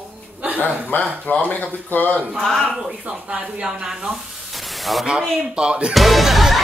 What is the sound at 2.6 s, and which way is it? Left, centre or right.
Speech, centre.